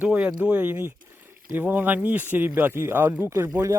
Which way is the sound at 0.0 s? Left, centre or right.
Centre.